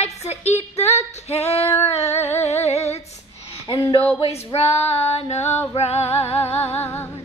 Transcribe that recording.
Likes to eat the carrots and always run around.